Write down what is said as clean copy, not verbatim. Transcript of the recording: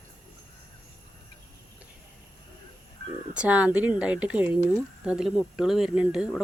ചാന്ദിനി ഉണ്ടായിട്ട് കഴിഞ്ഞു. അതിൽ മുട്ടുകൾ വരുന്നുണ്ട്. ഇവിടെ.